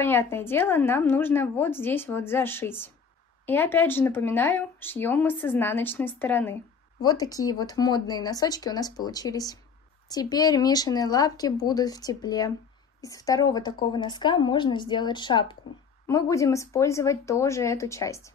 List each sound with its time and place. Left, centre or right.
0.0 s speech: centre